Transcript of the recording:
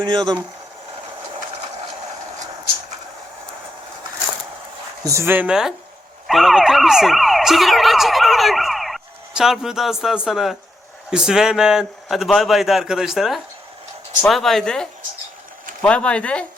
Oynayalım. Yusuf Eymen, bana bakar mısın? Çekil oradan, çekil oradan. Çarpıyordu aslan sana. Yusuf Eymen, hadi bay bay de arkadaşlara. Bay bay de. Bay bay de.